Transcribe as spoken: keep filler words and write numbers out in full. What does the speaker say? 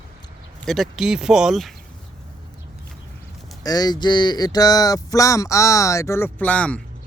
এটা কি ফল? এই যে এটা প্লাম, আ এটা হলো প্লাম।